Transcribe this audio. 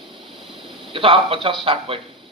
ये तो आप 50-60 बैठे।